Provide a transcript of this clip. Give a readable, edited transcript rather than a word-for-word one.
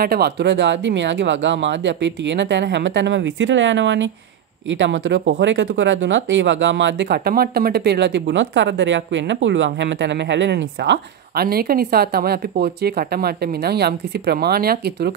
වතුර දාද්දි මෙයාගේ වගා මාධ්‍ය අපේ තියෙන තැන හැමතැනම විසිරලා යනවනේ. ඊට අමතරව පොහොර එකතු කරද්දුනත් ඒ වගා මාධ්‍ය කටමට්ටමට පෙරලා තිබුණොත් කරදරයක් වෙන්න පුළුවන් හැමතැනම හැලෙන නිසා. අන්න ඒක නිසා තමයි අපි පෝච්චියේ කටමට්ටම ඉඳන් යම්කිසි ප්‍රමාණයක් ඉතුරු